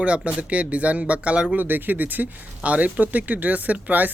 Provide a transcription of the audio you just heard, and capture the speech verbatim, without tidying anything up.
করে আপনাদেরকে ডিজাইন বা কালারগুলো দেখিয়ে দিচ্ছি। আর এই প্রত্যেকটি ড্রেসের প্রাইস।